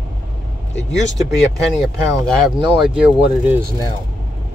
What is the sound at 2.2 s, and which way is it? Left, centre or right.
Speech, centre.